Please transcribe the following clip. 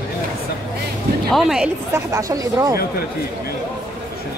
آه ما قلة السحب عشان الاضراب. 130.